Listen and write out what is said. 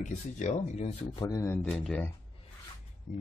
이렇게 쓰죠. 이런 쓰고 버렸는데 이제.